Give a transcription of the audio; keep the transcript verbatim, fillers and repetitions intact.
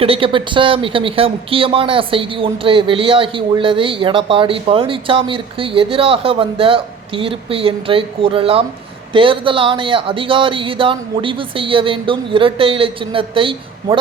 கிடைக்கப்பெற்ற மிக மிக முக்கியமான செய்தி ஒன்று வெளியாகி உள்ளது. எடப்பாடி பழனிசாமிக்கு எதிராக வந்த தீர்ப்பு என்றே கூறலாம். தேர்தல் ஆணைய அதிகாரிதான் முடிவு செய்ய வேண்டும் இரட்டை இலை சின்னத்தை. முட.